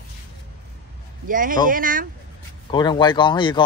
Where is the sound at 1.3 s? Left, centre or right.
Right.